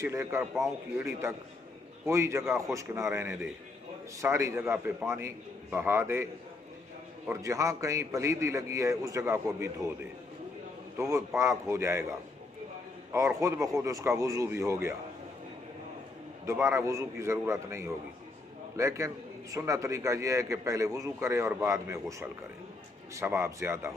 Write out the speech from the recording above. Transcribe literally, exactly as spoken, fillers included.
से लेकर पाँव की एड़ी तक कोई जगह खुश्क ना रहने दे, सारी जगह पे पानी बहा दे और जहाँ कहीं पलीदी लगी है उस जगह को भी धो दे, तो वो पाक हो जाएगा और ख़ुद ब खुद उसका वज़ू भी हो गया, दोबारा वज़ू की ज़रूरत नहीं होगी। लेकिन सुन्नत तरीका यह है कि पहले वज़ू करे और बाद में गुस्ल करे, सवाब ज़्यादा।